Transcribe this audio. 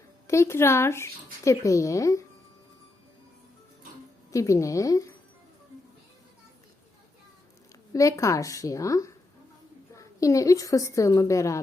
Tekrar tepeye, dibine ve karşıya. Yine 3 fıstığımı beraber.